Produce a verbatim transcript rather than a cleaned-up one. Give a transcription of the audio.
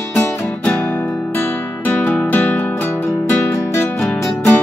(no speech)